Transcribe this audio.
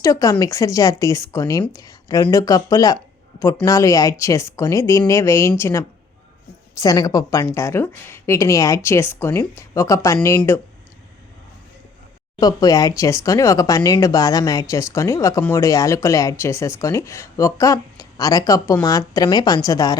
ఒక mixer jar తీసుకొని 2 కప్పుల పుట్నాలు యాడ్ చేసుకొని, దీన్నే వేయించిన శనగపప్పు అంటారు, వీటిని యాడ్ చేసుకొని ఒక 12 పప్పు యాడ్ చేసుకొని, ఒక 12 బాదం యాడ్ చేసుకొని, ఒక 3 యాలకులు యాడ్ చేసేసుకొని, ఒక అరకప్పు మాత్రమే పంచదార.